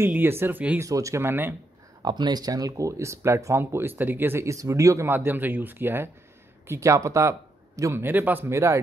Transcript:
इसीलिए सिर्फ यही सोच के मैंने अपने इस चैनल को, इस प्लेटफॉर्म को इस तरीके से इस वीडियो के माध्यम से यूज़ किया है कि क्या पता जो मेरे पास मेरा।